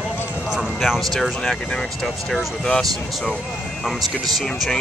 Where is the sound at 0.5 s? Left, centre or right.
Centre.